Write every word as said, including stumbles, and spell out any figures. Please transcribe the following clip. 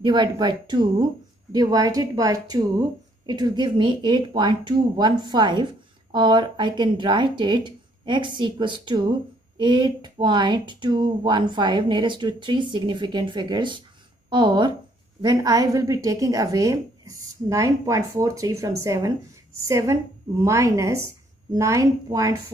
Divided by two, divided by two, it will give me eight point two one five, or I can write it x equals to eight point two one five nearest to three significant figures. Or when I will be taking away nine point four three from seven, seven minus nine point four.